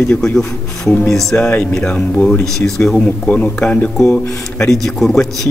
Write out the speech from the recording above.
Itegeko ryo gufumbiza imirambo rishyizweho umukono kandi ko ari igikorwa.